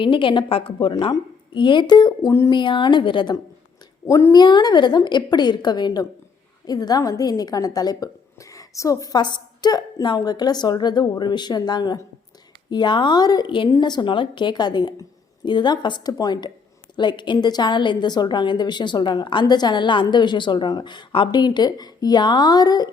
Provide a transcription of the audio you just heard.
இன்றைக்கி என்ன பார்க்க போகிறோன்னா, எது உண்மையான விரதம், உண்மையான விரதம் எப்படி இருக்க வேண்டும், இதுதான் வந்து இன்றைக்கான தலைப்பு. ஸோ ஃபஸ்ட்டு நான் உங்களுக்கெல்லாம் சொல்கிறது ஒரு விஷயந்தாங்க, யார் என்ன சொன்னாலும் கேட்காதீங்க. இதுதான் first point. Like இந்த சேனலில் இந்த சொல்கிறாங்க, இந்த விஷயம் சொல்கிறாங்க, அந்த சேனலில் அந்த விஷயம் சொல்கிறாங்க அப்படின்ட்டு யார்.